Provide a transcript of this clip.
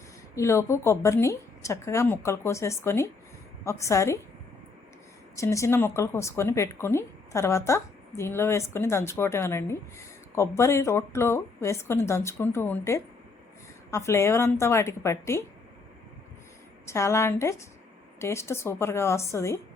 ఈలోపు కొబ్బరిని చక్కగా ముక్కలు కోసేసుకొని ఒకసారి చిన్న చిన్న ముక్కలు కోసుకొని పెట్టుకొని తర్వాత దీనిలో వేసుకొని దంచుకోవటమేనండి. కొబ్బరి రోట్లో వేసుకొని దంచుకుంటూ ఉంటే ఆ ఫ్లేవర్ అంతా వాటికి పట్టి చాలా అంటే టేస్ట్ సూపర్గా వస్తుంది.